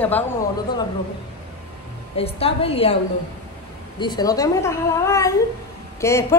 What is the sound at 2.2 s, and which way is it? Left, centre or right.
Speech, centre.